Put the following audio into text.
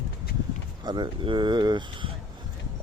Hani.